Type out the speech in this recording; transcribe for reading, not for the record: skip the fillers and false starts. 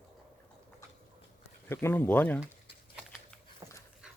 백구는 뭐하냐?